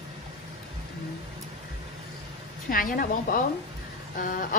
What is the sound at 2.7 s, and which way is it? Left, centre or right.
A woman's voice, left.